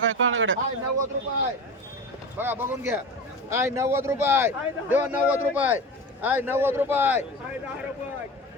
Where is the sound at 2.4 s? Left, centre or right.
Centre.